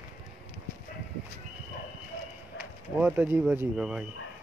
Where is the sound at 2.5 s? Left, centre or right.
Left.